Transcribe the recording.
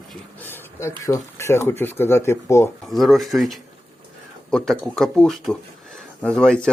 Так що ще хочу сказати, вирощують отаку капусту. Називається.